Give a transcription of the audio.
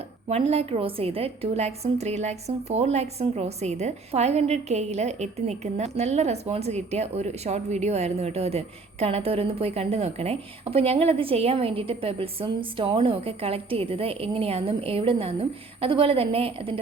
1 lakh cross ചെയ്ത് 2 ലാക്സും 3 ലാക്സും 4 ലാക്സും cross ചെയ്ത് 500Kയിൽ എത്തി നിൽക്കുന്ന നല്ല റെസ്പോൺസ് കിട്ടിയ ഒരു ഷോർട്ട് വീഡിയോ ആയിരുന്നു കേട്ടോ അത്. കാണാത്തവരൊന്ന് പോയി കണ്ടു നോക്കണേ. അപ്പോൾ ഞങ്ങളത് ചെയ്യാൻ വേണ്ടിയിട്ട് പെബിൾസും സ്റ്റോണും ഒക്കെ കളക്ട് ചെയ്തത് എങ്ങനെയാണെന്നും എവിടെ നിന്നാണെന്നും അതുപോലെ തന്നെ അതിന്റെ